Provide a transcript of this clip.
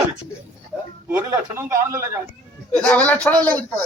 ഒരു ലക്ഷണവും കാണില്ലല്ലോ ഞാൻ. ഇത് അവലക്ഷണല്ലേ ഗുരുക്കളെ?